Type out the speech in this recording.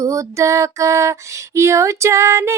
ಉದ್ದಕ ಯೋಚನೆ.